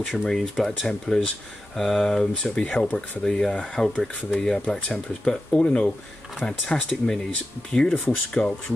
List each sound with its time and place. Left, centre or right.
0.0 s speech: centre
3.3 s speech: centre